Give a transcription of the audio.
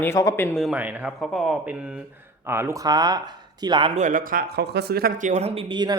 นี้เขาก็เป็นมือใหม่นะครับเขาก็เป็นลูกค้าที่ร้านด้วยแล้วเขาก็ซื้อทั้งเจลทั้ง BB นั่น